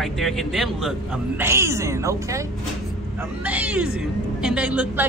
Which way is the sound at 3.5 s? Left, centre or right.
Centre.